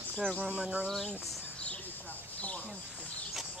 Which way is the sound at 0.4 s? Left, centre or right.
Right.